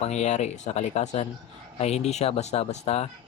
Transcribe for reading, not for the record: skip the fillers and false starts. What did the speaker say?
Pangyayari sa kalikasan ay hindi siya basta-basta.